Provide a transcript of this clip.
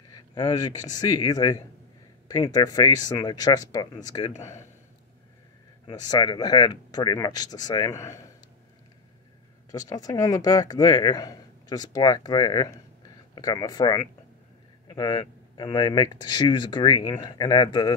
Now, as you can see, they paint their face and their chest buttons good. And the side of the head pretty much the same. Just nothing on the back there. Just black there, like on the front. And they make the shoes green and add the